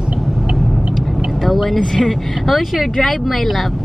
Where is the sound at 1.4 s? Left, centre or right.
Centre.